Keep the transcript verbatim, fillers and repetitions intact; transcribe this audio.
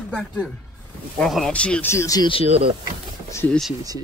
Back there. Oh, hold on, chill, chill, chill, chill, hold up. Chill, chill, chill.